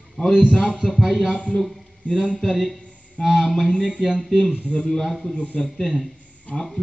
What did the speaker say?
और ये साफ सफाई आप लोग निरंतर एक महीने के अंतिम रविवार को जो करते हैं, आप।